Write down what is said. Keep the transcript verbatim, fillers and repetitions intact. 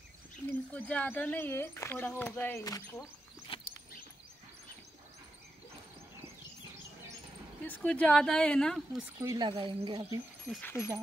इनको ज़्यादा नहीं है, थोड़ा हो गया है इनको। इसको ज़्यादा है ना उसको ही लगाएंगे अभी, उसको ज़्यादा।